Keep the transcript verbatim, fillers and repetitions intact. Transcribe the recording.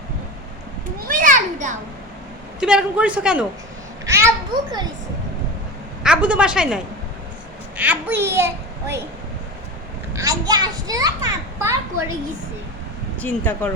তুমি লালু দাও। তুমি এরকম করেছো কেন? আব্বু করেছে। আব্বু তো বাসায় নাই। আব্বু ইয়ে ওই আগে আসলে না, তারপর করে গেছে। চিন্তা করো।